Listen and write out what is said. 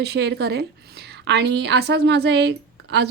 Share करेल. आणि असाच माझा एक.